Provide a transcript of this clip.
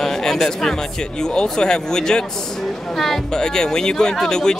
And that's pretty much it. You also have widgets, but again, when you go into the widgets,